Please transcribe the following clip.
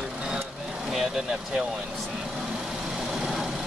Yeah, it doesn't have tailwinds. And